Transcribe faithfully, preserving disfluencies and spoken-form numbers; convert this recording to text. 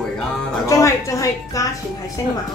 而家大哥。仲係淨係價錢係星馬。